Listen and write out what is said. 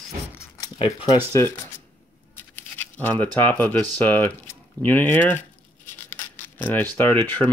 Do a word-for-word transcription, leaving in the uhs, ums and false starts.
I pressed it on the top of this uh, unit here, and I started trimming.